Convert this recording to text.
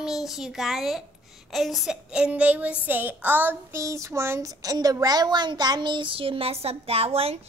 Means you got it. And they would say all these ones, and the red one, that means you mess up that one.